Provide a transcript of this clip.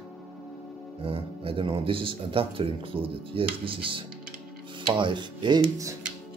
I don't know, this is adapter included. Yes, this is 5/8.